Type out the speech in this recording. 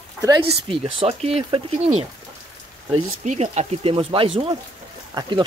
Três espigas, só que foi pequenininha. Três espigas, aqui temos mais uma. Aqui nós